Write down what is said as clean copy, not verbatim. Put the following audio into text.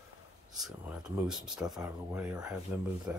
So I'm gonna have to move some stuff out of the way or have them move that.